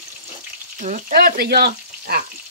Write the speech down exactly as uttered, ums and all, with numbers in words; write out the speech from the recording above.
嗯，呃，这样啊。